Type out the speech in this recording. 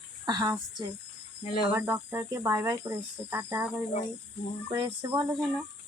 হাসছে। হ্যালো। আবার ডক্টরকে বাই বাই করে এসছে, tata bye bye করে এসছে। বলো শোনা।